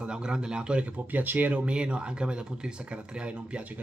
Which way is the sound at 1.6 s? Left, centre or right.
Right.